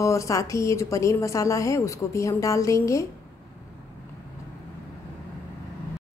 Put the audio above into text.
और साथ ही ये जो पनीर मसाला है उसको भी हम डाल देंगे।